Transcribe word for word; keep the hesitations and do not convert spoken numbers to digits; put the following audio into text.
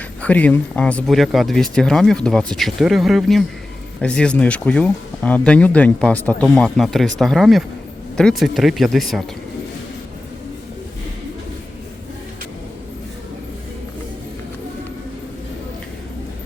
Хрін а з буряка двісті грамів двадцять чотири гривні. Зі знижкою день у день паста томатна триста грамів тридцять три п'ятдесят.